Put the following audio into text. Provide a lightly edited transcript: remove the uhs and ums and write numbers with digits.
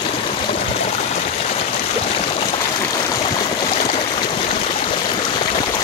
(no speech)